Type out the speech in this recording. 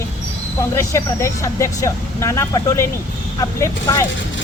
काँग्रेसचे प्रदेशाध्यक्ष नाना पटोलेंनी आपले पाय.